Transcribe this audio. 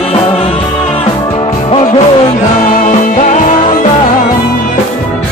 Down. I'm going down, down, down.